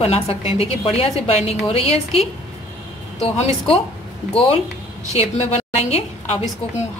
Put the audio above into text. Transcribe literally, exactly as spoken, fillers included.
बना सकते हैं। देखिए बढ़िया से बाइंडिंग हो रही है इसकी। तो हम इसको गोल शेप में बनाएंगे। आप इसको।